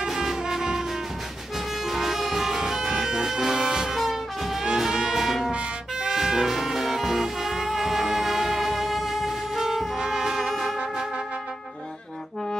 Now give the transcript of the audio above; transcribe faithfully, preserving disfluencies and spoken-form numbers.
(no speech)